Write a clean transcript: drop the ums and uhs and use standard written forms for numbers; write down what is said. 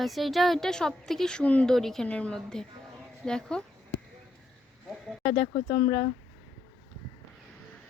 এটা এটা সব থেকে সুন্দর এখানের মধ্যে। দেখো দেখো তোমরা।